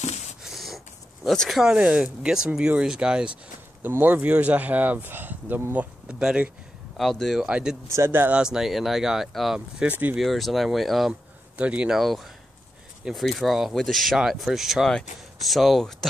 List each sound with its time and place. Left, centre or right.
0.4 s a sound: centre
1.5 s speech: centre
3.8 s speech: right
6.0 s speech: centre
7.0 s speech: centre
7.4 s speech: centre
7.9 s speech: right
8.3 s speech: centre
9.8 s speech: right
10.1 s speech: centre
11.5 s speech: centre
12.0 s speech: centre